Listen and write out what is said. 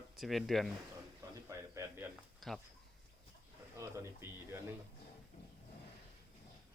11 เดือน ตอนที่ไป8 เดือน ครับ เออตอนนี้ปีเดือนหนึง